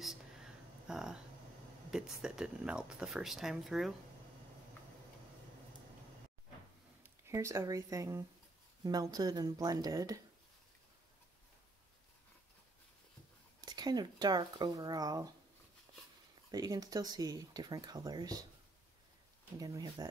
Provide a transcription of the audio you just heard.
Bits that didn't melt the first time through. Here's everything melted and blended. It's kind of dark overall, but you can still see different colors. Again, we have that.